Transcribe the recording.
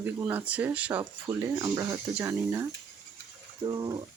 গুণ আছে সব ফুলে, আমরা হয়তো জানি না। তো।